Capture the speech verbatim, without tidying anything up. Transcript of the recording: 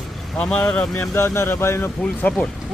અમારા અમદાવાદના રબારીનો full support.